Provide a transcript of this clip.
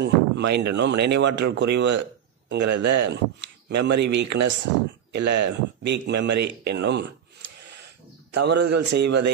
மைண்டுனும், நினைவாற்றல் குறைவுங்கிறத memory weakness இல்லை week memory என்னும், தவறுகள் செய்வதை.